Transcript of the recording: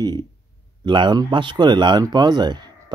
Lion বাস করে? Lion পাওয়া যায়?